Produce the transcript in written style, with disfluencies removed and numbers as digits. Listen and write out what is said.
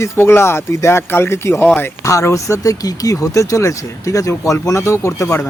পোগলা, তুই দেখ কালকে কি হয় আর ওর সাথে কি কি হতে চলেছে, ঠিক আছে, ও কল্পনাতেও করতে পারবে।